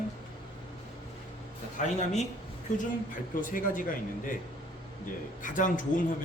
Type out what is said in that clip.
자, 다이나믹, 표준, 발표 세 가지가 있는데 이제 가장 좋은 화면.